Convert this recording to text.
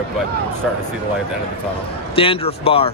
But we're starting to see the light at the end of the tunnel. Dandruff bar.